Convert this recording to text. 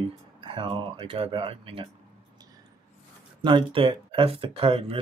How I go about opening it. Note that if the code